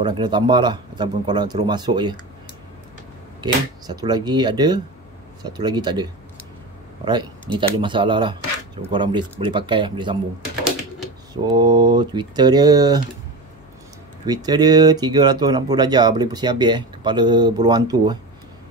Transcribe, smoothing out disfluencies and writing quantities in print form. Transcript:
Korang kena tambah lah, ataupun korang terus masuk je. Ok, satu lagi ada, satu lagi tak ada. Alright, ni tak ada masalah lah. So korang boleh pakai lah, boleh sambung. So tweeter dia 360 darjah, boleh pusing habis eh, kepala burung hantu eh.